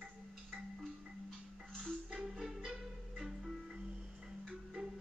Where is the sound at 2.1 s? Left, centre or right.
Right.